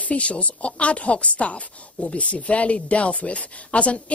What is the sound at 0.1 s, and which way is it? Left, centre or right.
Speech, left.